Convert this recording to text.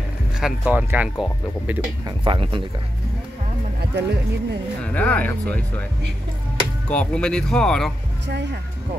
ขั้นตอนการกรอกเดี๋ยวผมไปดูทางฝั่งมันดีกว่า นะคะมันอาจจะเลอะนิดนึง ได้ครับสวยสวย กรอกลงไปในท่อเนาะ ใช่ค่ะกรอก